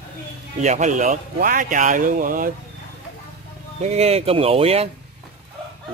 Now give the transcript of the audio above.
Bây giờ phải lượt quá trời luôn mọi ơi. Mấy cái cơm nguội á.